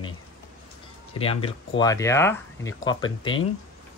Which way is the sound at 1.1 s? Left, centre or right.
Centre.